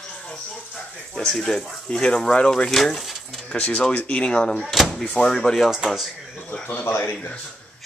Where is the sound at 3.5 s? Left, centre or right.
Left.